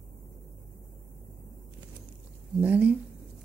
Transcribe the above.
¿Vale?